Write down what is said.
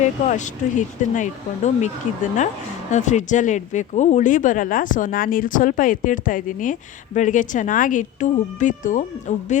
ಬೇಕೋ ಅಷ್ಟು ಹಿಟ್ಟನ್ನು ಇಟ್ಕೊಂಡು ಮಿಕ್ಕಿದ್ದನ್ನು ಫ್ರಿಜ್ಜಲ್ಲಿ ಇಡಬೇಕು, ಹುಳಿ ಬರಲ್ಲ. ಸೊ ನಾನು ಇಲ್ಲಿ ಸ್ವಲ್ಪ ಎತ್ತಿಡ್ತಾ ಇದ್ದೀನಿ. ಬೆಳಗ್ಗೆ ಚೆನ್ನಾಗಿ ಹಿಟ್ಟು ಉಬ್ಬಿತ್ತು. ಉಬ್ಬಿ.